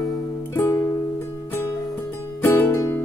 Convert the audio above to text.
(no speech)